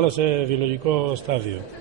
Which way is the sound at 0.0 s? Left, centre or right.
Right.